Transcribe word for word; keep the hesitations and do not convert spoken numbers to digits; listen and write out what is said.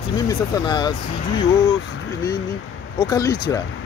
Mimi sasa na sijui oh, sijui nini. Okalichra.